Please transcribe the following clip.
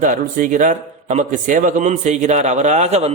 அருள் செய்கிறார், நமக்கு சேவகமும் செய்கிறார். அவராக வந்து.